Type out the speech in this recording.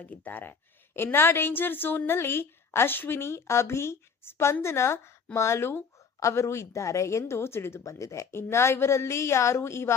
ಆಗಿದ್ದಾರೆ. ಇನ್ನ ಡೇಂಜರ್ ಝೋನ್ನಲ್ಲಿ ಅಶ್ವಿನಿ, ಅಭಿ, ಸ್ಪಂದನ, ಮಾಲು ಅವರು ಇದ್ದಾರೆ ಎಂದು ತಿಳಿದು ಬಂದಿದೆ. ಇನ್ನ ಇವರಲ್ಲಿ ಯಾರು ಈ